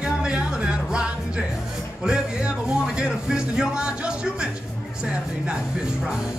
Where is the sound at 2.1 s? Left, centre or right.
Centre.